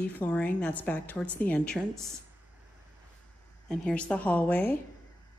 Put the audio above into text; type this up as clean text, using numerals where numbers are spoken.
Flooring, that's back towards the entrance. And here's the hallway.